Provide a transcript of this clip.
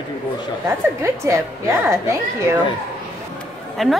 That's a good tip. Yeah, thank you. Okay. I'm not